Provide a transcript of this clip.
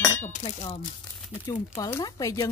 ហើយកុំភ្លេចអមម្ជូរអំពិលណាពេលយើង។